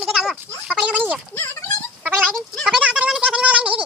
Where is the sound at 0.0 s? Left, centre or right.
Centre.